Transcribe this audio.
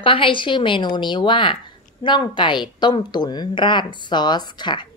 ก็ให้ชื่อเมนูนี้ว่าน่องไก่ต้มตุ๋นราดซอสค่ะ